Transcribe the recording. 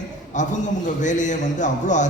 அவங்கவுங்க வேலையை வந்து அவ்வளோ.